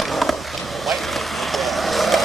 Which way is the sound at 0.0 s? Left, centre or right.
Centre.